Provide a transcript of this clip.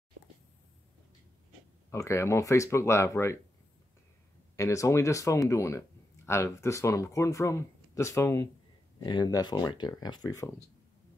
Okay, I'm on Facebook Live, right? And it's only this phone doing it. Out of this phone I'm recording from, this phone, and that phone right there. I have three phones.